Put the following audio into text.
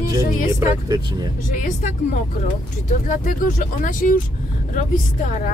Dziennie praktycznie. Że jest tak mokro, czy to dlatego, że ona się już robi stara?